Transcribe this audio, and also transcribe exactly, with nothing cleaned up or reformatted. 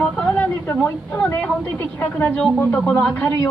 そうなんですよ。もういつもね、本当に的確な情報とこの明るい。